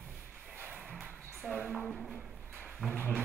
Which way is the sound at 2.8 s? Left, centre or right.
Centre.